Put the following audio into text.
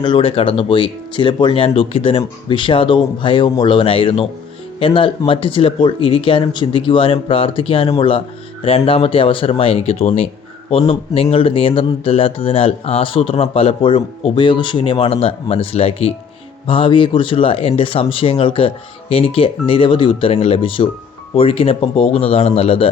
ങ്ങളിലൂടെ കടന്നുപോയി. ചിലപ്പോൾ ഞാൻ ദുഃഖിതനും വിഷാദവും ഭയവുമുള്ളവനായിരുന്നു. എന്നാൽ മറ്റു ചിലപ്പോൾ ഇരിക്കാനും ചിന്തിക്കുവാനും പ്രാർത്ഥിക്കാനുമുള്ള രണ്ടാമത്തെ അവസരമായി എനിക്ക് തോന്നി. ഒന്നും നിങ്ങളുടെ നിയന്ത്രണത്തിലല്ലാത്തതിനാൽ ആസൂത്രണം പലപ്പോഴും ഉപയോഗശൂന്യമാണെന്ന് മനസ്സിലാക്കി. ഭാവിയെക്കുറിച്ചുള്ള എൻ്റെ സംശയങ്ങൾക്ക് എനിക്ക് നിരവധി ഉത്തരങ്ങൾ ലഭിച്ചു. ഒഴുക്കിനൊപ്പം പോകുന്നതാണ് നല്ലത്.